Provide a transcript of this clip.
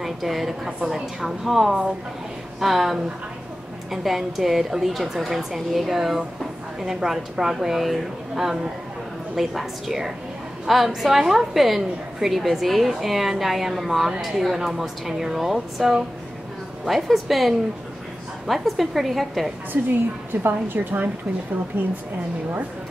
I did a couple at Town Hall, and then did Allegiance over in San Diego, and then brought it to Broadway late last year. So I have been pretty busy, and I am a mom to an almost 10-year-old, so life has been pretty hectic. So do you divide your time between the Philippines and New York?